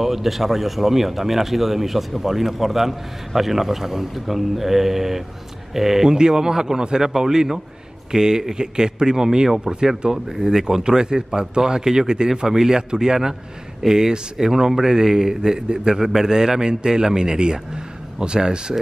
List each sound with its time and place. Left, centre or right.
0.0 s speech: centre
6.0 s speech: right